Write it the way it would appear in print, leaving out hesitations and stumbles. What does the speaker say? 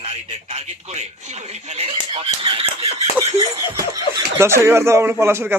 নারীদের টার্গেট করে আটকে ফেলেন কথা মায়াজালে। দর্শক, এবার তো আমরা পলাশের কাছে।